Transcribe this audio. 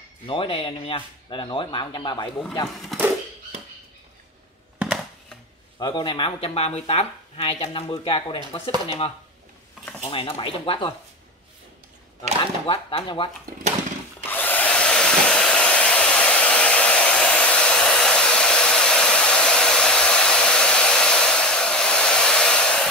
Nối đây anh em nha. Đây là nối mã 137 400. Rồi con này mã 138 250k, con này không có xích anh em ơi. Con này nó 700W thôi. Rồi 800W, 800W.